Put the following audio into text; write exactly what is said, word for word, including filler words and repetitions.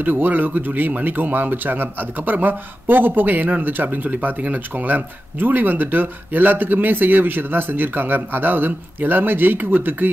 ஓரளவுக்கு ஜூலியை மன்னிக்கவும் ஆரம்பிச்சாங்க. அதுக்கப்புறமா போக போக என்ன நடந்துச்சு அப்படின்னு சொல்லி பார்த்தீங்கன்னு வச்சுக்கோங்களேன், ஜூலி வந்துட்டு எல்லாத்துக்குமே செய்ய விஷயத்தை தான் செஞ்சிருக்காங்க. அதாவது எல்லாருமே ஜெயிக்கிறதுக்கு.